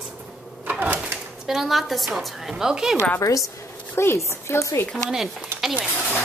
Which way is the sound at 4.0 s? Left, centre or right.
Left.